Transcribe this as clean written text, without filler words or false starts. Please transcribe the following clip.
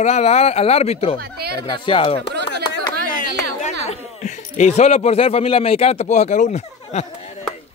Al árbitro. Desgraciado. Y solo por ser familia mexicana te puedo sacar una.